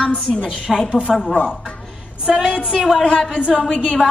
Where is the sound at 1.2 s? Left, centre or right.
Left.